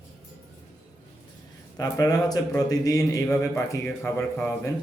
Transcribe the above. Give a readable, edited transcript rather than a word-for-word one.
তা আপনারা হচ্ছে প্রতিদিন এইভাবে পাখিকে খাবার খাওয়াবেন।